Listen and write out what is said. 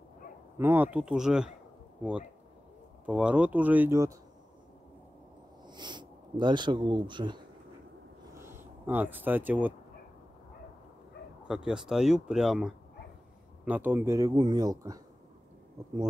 Ну а тут уже вот поворот уже идет. Дальше глубже. А, кстати, вот как я стою прямо на том берегу мелко. Вот.